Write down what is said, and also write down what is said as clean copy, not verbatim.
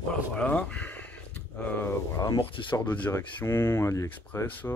Voilà, voilà. Voilà, amortisseur de direction AliExpress.